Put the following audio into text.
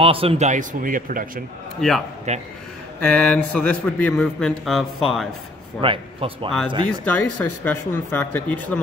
Awesome dice when we get production. Yeah. Okay. And so this would be a movement of 5. For it. Right, plus 1. Exactly. These dice are special in the fact that each of them